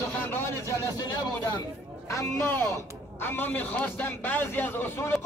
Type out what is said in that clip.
سخنران جلسه نبودم، اما می‌خواستم بعضی از اصول.